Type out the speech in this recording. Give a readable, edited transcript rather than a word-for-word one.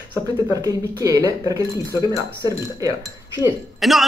Sapete perché il bicchiere? Perché il tizio che me l'ha servita era cinese. No.